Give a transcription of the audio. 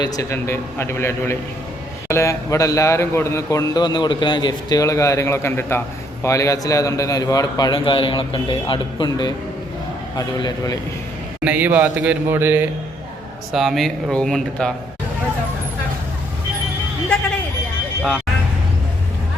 വെച്ചിട്ടുണ്ട്. അടിപൊളി അടിപൊളി. അതുപോലെ ഇവിടെ എല്ലാവരും കൊണ്ടുവന്ന് കൊടുക്കുന്ന ഗിഫ്റ്റുകൾ കാര്യങ്ങളൊക്കെ ഉണ്ട് കേട്ടോ. പാല് കാച്ചിലായതുകൊണ്ട് തന്നെ ഒരുപാട് പഴം കാര്യങ്ങളൊക്കെ ഉണ്ട്, അടുപ്പുണ്ട്. അടിപൊളി അടിപൊളി. പിന്നെ ഈ ഭാഗത്തേക്ക് വരുമ്പോൾ ഇവിടെ ഒരു സ്വാമി റൂമുണ്ട് കേട്ടോ. ആ.